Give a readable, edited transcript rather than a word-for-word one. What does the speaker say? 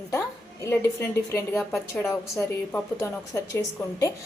ఇలా డిఫరెంట్ డిఫరెంట్గా పచ్చడి ఒకసారి, పప్పుతో ఒకసారి చేసుకుంటే.